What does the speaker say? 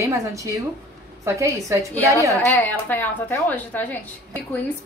Bem mais antigo. Só que é isso, é tipo da Ariana. Ela tá em alta até hoje, tá, gente? Queens.